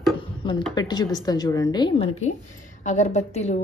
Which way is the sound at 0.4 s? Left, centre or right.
Centre.